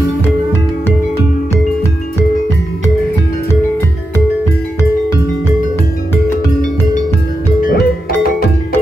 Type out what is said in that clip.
(no speech)